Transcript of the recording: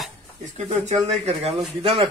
इसको तो चल नहीं करेगा, हम लोग विधान।